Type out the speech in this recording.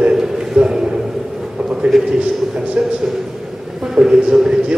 Данную апокалиптическую концепцию, выходит за пределы.